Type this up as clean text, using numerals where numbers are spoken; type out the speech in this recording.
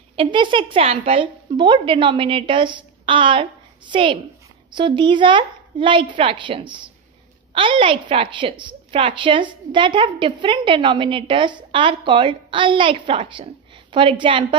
In this example, both denominators are same. So these are like fractions. Unlike fractions, fractions that have different denominators are called unlike fractions. For example,